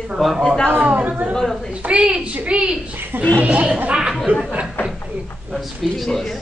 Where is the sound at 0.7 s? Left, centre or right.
Right.